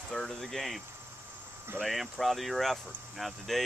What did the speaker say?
Third of the game. But I am proud of your effort. Now today.